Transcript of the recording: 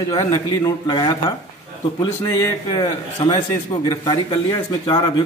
जो है नकली नोट लगाया था, तो पुलिस ने ये एक समय से इसको गिरफ्तारी कर लिया। इसमें 4 अभियुक्त।